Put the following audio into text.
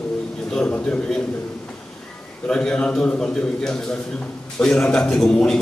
Y en todos los partidos que vienen, pero hay que ganar todos los partidos que quedan de acá al final. Hoy arrancaste como único.